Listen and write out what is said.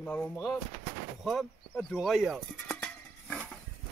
Ar umɣar, uxxam, ad d-uɣaleɣ.